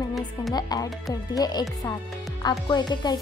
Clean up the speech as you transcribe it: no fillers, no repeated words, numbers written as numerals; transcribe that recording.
मैंने इसके अंदर ऐड कर दिए एक साथ। आपको एक एक करके।